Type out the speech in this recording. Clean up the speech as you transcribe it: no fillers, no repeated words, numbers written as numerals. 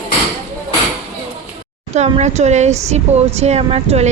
তো আমরা চলে এসেছি, পৌঁছে আমরা চলে।